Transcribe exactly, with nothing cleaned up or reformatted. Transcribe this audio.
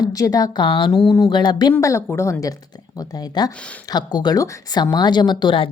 ರಾಜ್ಯದ ಕಾನೂನುಗಳ ಬೆಂಬಲ ಕೂಡ ಹೊಂದಿರ್ತದೆ. ಗೊತ್ತಾಯ್ತಾ? ಹಕ್ಕುಗಳು ಸಮಾಜ ಮತ್ತು ರಾಜ್ಯ.